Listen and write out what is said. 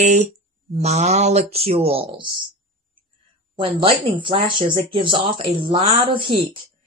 Molecules. When lightning flashes, it gives off a lot of heat.